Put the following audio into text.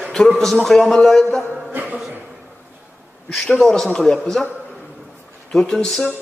Turibmizmi qiyomul laylda? 3 ta dorisini qilyapmiz-a. To'rtinchisi.